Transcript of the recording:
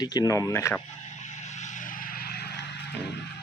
ที่กินนมนะครับ